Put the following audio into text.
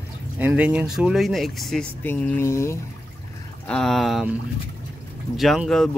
And then yung suloy na existing ni Jungle.